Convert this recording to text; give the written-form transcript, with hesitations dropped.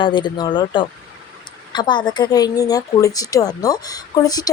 അതിരുന്നോളൂ കേട്ടോ. അപ്പോൾ അതൊക്കെ കഴിഞ്ഞ് ഞാൻ കുളിച്ചിട്ട് വന്നു. കുളിച്ചിട്ട്.